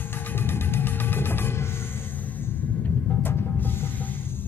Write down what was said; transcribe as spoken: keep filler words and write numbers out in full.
(no speech)